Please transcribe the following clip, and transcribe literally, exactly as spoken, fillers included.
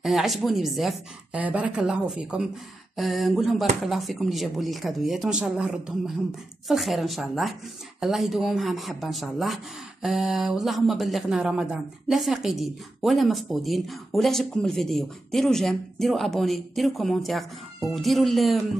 آه عجبوني بزاف. آه بارك الله فيكم. آه نقول لهم بارك الله فيكم اللي جابوا لي الكادويات، وان شاء الله نردهم لهم في الخير ان شاء الله. الله يدومها محبة ان شاء الله. آه واللهم بلغنا رمضان لا فاقدين ولا مفقودين. ولا عجبكم الفيديو ديروا j'aime، ديروا abonner، ديروا commentaire، وديروا.